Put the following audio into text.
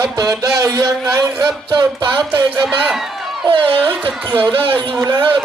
เปิดได้ยังไงครับเจ้าป๋าเตะกันมา โอ้ยจะเกี่ยวได้อยู่แล้ว